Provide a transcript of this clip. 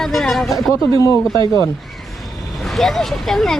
কত দিব তাই কোন? কেজি সিস্টেম নাই।